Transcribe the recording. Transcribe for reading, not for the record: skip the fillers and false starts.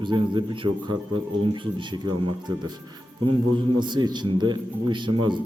Üzerinizde birçok haklar olumsuz bir şekilde almaktadır. Bunun bozulması için de bu işlemi hazırladım.